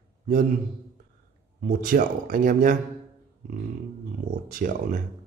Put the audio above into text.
Nhân 1 triệu anh em nhé. 1 triệu này.